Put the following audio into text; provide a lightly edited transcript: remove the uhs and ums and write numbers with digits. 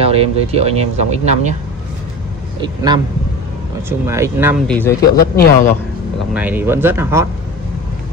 Để em giới thiệu anh em dòng X5 nhé. X5, nói chung là X5 thì giới thiệu rất nhiều rồi, dòng này thì vẫn rất là hot.